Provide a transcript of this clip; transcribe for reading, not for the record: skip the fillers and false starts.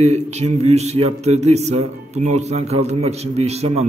Cin büyüsü yaptırdıysa bunu ortadan kaldırmak için bir işlem